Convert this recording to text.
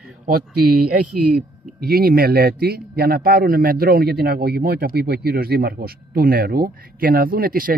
Ότι έχει γίνει μελέτη για να πάρουν με ντρόουν για την αγωγιμότητα που είπε ο κύριος Δήμαρχος του νερού και να δούνε τις